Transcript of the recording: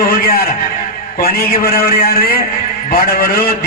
ಹೋಗ್ಯಾರ. ಕೊನೆಗೆ ಬರೋರು ಯಾರ್ರಿ? ಬಡವರು.